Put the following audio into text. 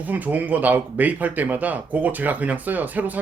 부품 좋은 거 나오고 매입할 때마다 그거 제가 그냥 써요. 새로.